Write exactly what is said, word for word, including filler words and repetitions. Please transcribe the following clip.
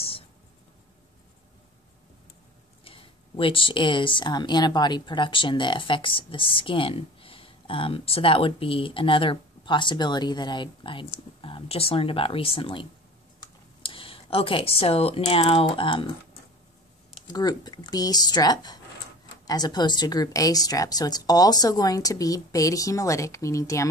Which is um, antibody production that affects the skin. Um, so that would be another possibility that I, I um, just learned about recently. Okay, so now um, group B strep as opposed to group A strep. So it's also going to be beta hemolytic, meaning damage.